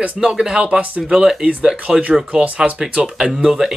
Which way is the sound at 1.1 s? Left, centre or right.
Centre.